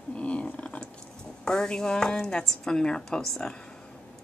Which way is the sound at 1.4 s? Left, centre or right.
Centre.